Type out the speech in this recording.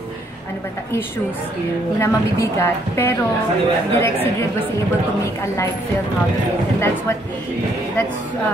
Ano ba ta, issues na mabibigat. Pero Direk Sigrid was able to make a light film out of it. And that's